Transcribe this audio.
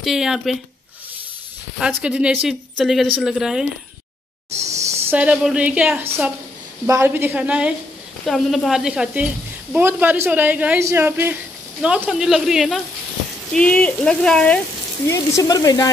यहाँ पे आज का दिन ऐसे ही चलेगा जैसे लग रहा है। सायरा बोल रही है क्या सब बाहर भी दिखाना है, तो हम दोनों बाहर दिखाते हैं। बहुत बारिश हो रहा है गाइस यहाँ पे, इतना ठंडी लग रही है ना कि लग रहा है ये दिसंबर महीना।